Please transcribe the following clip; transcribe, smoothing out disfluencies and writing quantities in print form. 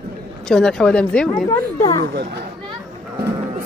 شوف هنا الحواله مزيونين.